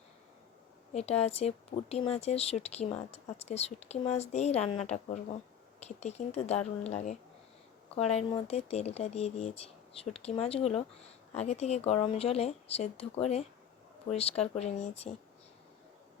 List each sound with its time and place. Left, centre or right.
0.9 s speech: left